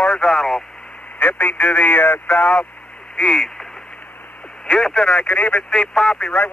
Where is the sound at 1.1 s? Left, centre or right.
Left.